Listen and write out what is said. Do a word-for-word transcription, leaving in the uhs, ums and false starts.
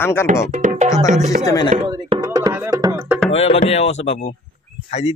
Uncut blog, কাটা কাটি চিষ্টেমে নাই। হয়, বাকী আছে বাবু। খাই।